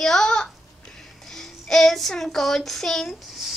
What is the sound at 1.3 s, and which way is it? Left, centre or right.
Child singing, centre.